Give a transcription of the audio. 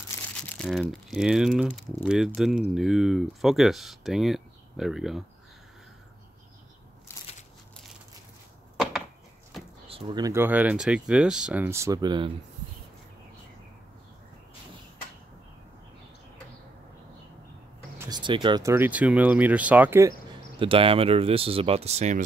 And in with the new focus. Dang it. There we go. So we're gonna go ahead and take this and slip it in. Let's take our 32 millimeter socket. The diameter of this is about the same as